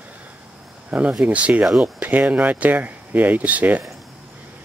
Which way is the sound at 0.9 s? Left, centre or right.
Centre.